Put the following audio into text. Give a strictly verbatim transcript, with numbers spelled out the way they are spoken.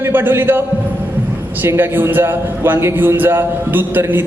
पाठवली का? शेंगा घेऊन जा, वांगे घेऊन जा, दूध तर.